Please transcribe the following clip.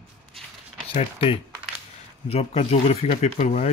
Set ए जो आपका geography का पेपर हुआ है।